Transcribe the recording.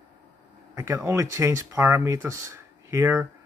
I can only change parameters here.